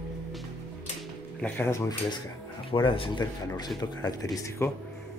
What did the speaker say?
La casa es muy fresca. Afuera se siente el calorcito característico.